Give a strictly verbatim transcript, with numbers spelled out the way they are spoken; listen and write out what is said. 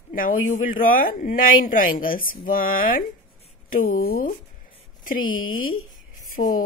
Now you will draw nine triangles. One, two, three, four.